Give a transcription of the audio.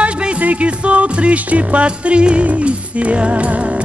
Mas bem sei que sou triste Patrícia.